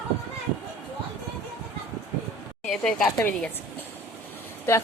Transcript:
এটা কাঠটা বেরিয়ে গেছে। তো।